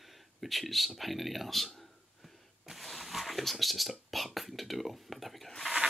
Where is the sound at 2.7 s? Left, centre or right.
Centre.